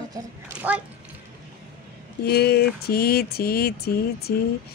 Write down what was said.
ଇଏ ଛି ଛି ଛି ଛି।